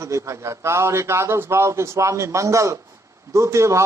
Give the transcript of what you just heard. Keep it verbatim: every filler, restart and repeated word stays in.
देखा जाता है और एकादश भाव के स्वामी मंगल द्वितीय भाव।